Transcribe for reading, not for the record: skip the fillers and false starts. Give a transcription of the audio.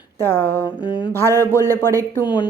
তা ভালো বললে পরে একটু মন।